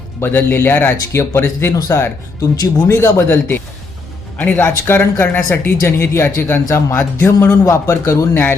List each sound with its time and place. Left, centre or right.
0.2 s speech: left
3.2 s speech: left